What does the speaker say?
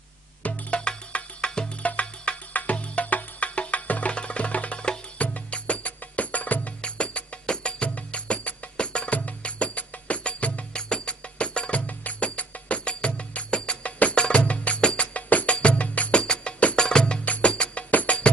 (no speech)